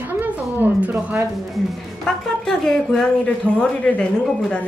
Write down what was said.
하면서 들어가야 되나요? 빳빳하게 고양이를 덩어리를 내는 것보다는.